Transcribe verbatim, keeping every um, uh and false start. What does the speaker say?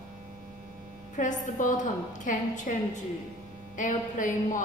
Press the button can change airplane mode.